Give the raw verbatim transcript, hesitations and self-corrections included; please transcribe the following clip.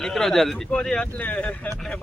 નીકળો જલ્દી. એટલે.